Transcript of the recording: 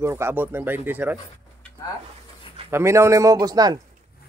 Siguro kaabot ng 20, sir. Ha? Paminaw nimo, boss Nan.